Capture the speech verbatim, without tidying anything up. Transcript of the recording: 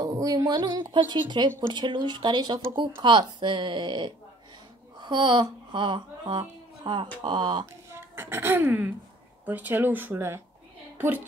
Îi mănânc pe cei trei purceluși care și-au făcut case. Ha, ha, ha, ha, ha. Purcelușule. Pur...